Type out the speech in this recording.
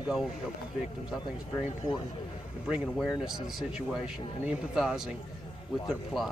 Goal to help the victims. I think it's very important in bringing awareness to the situation and empathizing with their plight.